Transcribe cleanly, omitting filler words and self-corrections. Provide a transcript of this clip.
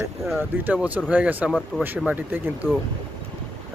2টা বছর হয়ে গেছে আমার প্রবাসী মাটিতে, কিন্তু।